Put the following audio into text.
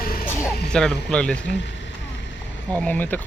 विचारायला भूक लागली असेल. हो, मग मी तर.